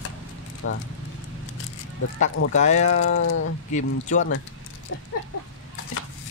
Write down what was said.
Và được tặng một cái kìm chuốt này.